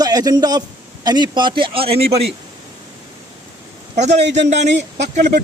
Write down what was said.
Agenda of any party or anybody. ప్రజల ఎజెండాని పక్కన.